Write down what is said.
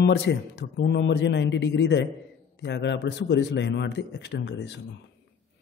Number છે, તો 2 number જે 90 ડિગ્રી થાય ત્યાં આગળ આપણે શું કરીશું? લાઈનો આ રીતે એક્સટેન્ડ કરીશું.